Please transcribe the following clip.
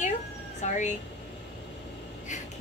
You? Sorry.